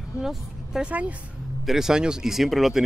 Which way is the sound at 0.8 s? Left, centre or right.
Centre.